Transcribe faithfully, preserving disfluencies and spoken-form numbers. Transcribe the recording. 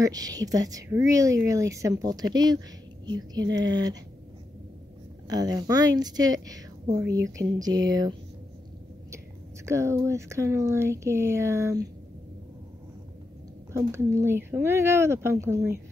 Heart shape that's really, really simple to do. You can add other lines to it, or you can do, let's go with kind of like a um, pumpkin leaf. I'm gonna go with a pumpkin leaf.